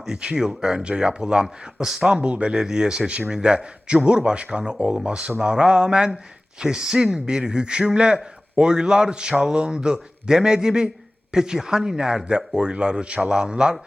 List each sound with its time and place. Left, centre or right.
0.0 s a man's voice: centre
2.6 s a man's voice: centre